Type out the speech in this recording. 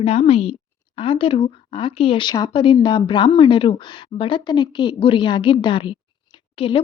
ಕರುಣಾಮಯಿ. ಆದರೂ ಆಕೆಯ ಶಾಪದಿಂದ ಬ್ರಾಹ್ಮಣರು ಬಡತನಕ್ಕೆ ಗುರಿಯಾಗಿದ್ದಾರೆ. ಕೆಲವು.